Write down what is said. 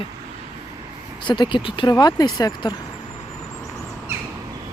Все-таки тут приватний сектор.